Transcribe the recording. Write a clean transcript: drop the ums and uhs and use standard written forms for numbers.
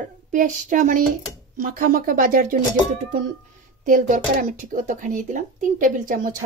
পেঁয়াজটা মানে মাখা মাখা বাজার জন্য যতটুকুন তেল দরকার আমি ঠিক অতখানি দিলাম, 3 টেবিল চামচ।